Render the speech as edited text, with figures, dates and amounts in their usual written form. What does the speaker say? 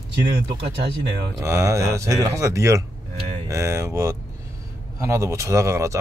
진행은 똑같이 하시네요. 아, 예, 저희들은 항상 리얼. 예, 예. 예, 뭐 하나도 뭐 조작하거나.